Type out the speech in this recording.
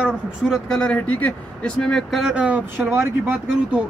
और खूबसूरत कलर है, ठीक है। इसमें मैं कलर शलवार की बात करूँ तो।